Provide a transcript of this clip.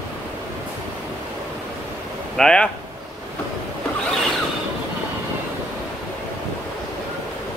来啊！